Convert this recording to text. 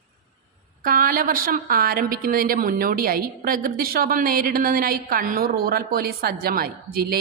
കാലവർഷം ആരംഭിക്കുന്നതിന്റെ മുന്നോടിയായി പ്രകൃതിക്ഷോഭം നേരിടുന്നതിനായി Kannur rural police സജ്ജമായി. ജില്ലയിൽ.